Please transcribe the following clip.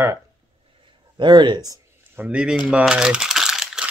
All right, there it is. I'm leaving my